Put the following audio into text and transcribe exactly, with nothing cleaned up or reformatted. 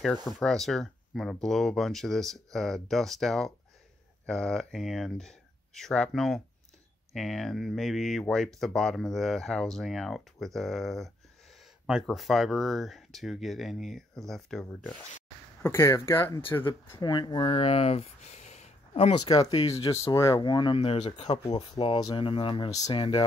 Air compressor. I'm gonna blow a bunch of this uh, dust out uh, and shrapnel, and maybe wipe the bottom of the housing out with a microfiber to get any leftover dust. Okay, I've gotten to the point where I've almost got these just the way I want them. There's a couple of flaws in them that I'm gonna sand out.